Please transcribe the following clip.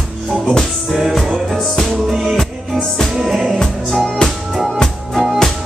What's that boy that stole the egg instead?